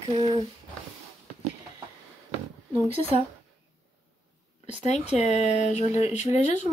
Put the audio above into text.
Donc c'est ça. C'était que je voulais juste vous